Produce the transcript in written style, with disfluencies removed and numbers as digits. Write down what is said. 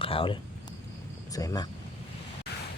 ขาวเลย สวยมาก